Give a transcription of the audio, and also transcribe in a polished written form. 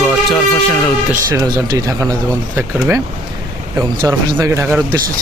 চরফ্যাশনের উদ্দেশ্যে নৌযানটি ঢাকা নদী বন্দর ত্যাগ করবে এবং চরফ্যাশন থেকে ঢাকার উদ্দেশ্যে।